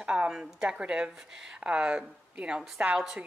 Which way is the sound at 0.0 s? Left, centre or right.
Right.